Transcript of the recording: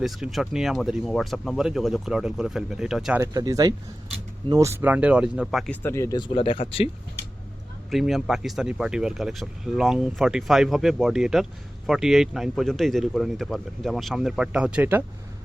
Screenshot নিয়ে আমাদের imo WhatsApp নম্বরে যোগাযোগ করে অর্ডার করে ফেলবেন। এটা হচ্ছে আরেকটা ডিজাইন, নুরস ব্র্যান্ডের অরিজিনাল পাকিস্তানি এই ড্রেসগুলো দেখাচ্ছি। Premium Pakistani party wear collection. Long 45 হবে, বডি এটার 48-9 পর্যন্ত ইজিলি করে নিতে পারবেন। যেমন সামনের পার্টটা হচ্ছে এটা।